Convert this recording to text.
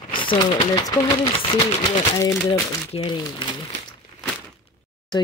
So let's go ahead and see what I ended up getting. So